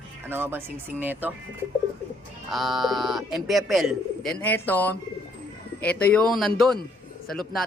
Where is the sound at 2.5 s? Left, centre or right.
Centre.